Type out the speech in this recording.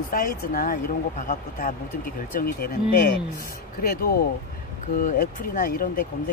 사이즈나 이런 거 봐갖고 다 모든 게 결정이 되는데 그래도 그 애플이나 이런 데 검색.